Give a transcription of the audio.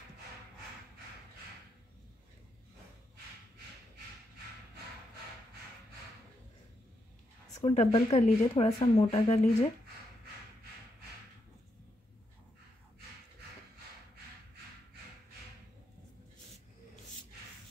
इसको डबल कर लीजिए, थोड़ा सा मोटा कर लीजिए।